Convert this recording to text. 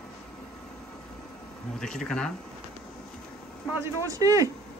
もうできるかな。マジで惜しい。